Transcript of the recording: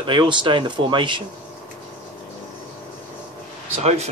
They all stay in the formation. So hopefully.